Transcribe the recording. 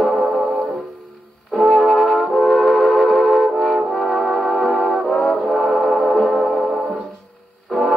(no speech)